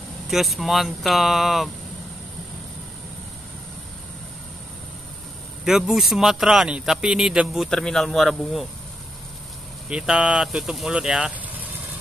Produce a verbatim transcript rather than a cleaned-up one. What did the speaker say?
Jos mantap. Debu Sumatera nih, tapi ini debu Terminal Muara Bungo. Kita tutup mulut ya.